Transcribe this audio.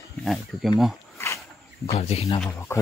यहाँ आइपुगेँ म घरदेखि अब भर्खर।